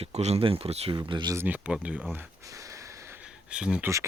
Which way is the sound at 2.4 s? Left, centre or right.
Right.